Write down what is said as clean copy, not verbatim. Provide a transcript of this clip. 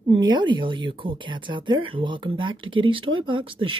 Meowdy, all you cool cats out there, and welcome back to Kitty's Toy Box, the show.